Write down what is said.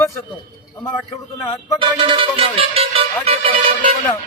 હતો. અમારા ખેડૂતોના હાથ પગ ભાંગી નાખવામાં આવે. આજે પણ ખેડૂતોના.